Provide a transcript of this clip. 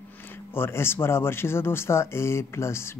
اور S برابر چیز دوستا؟ A plus.